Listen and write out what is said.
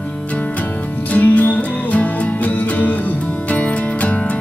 To know better.